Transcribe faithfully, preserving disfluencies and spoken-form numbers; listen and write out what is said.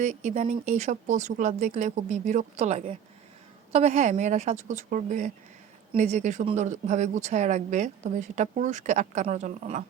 ইদানিং এইসব পোস্টগুলো দেখলে খুবই বিরক্ত লাগে। তবে হ্যাঁ, মেয়েরা সাজগোজ করবে, নিজেকে সুন্দরভাবে গুছায় রাখবে, তবে সেটা পুরুষকে আটকানোর জন্য না।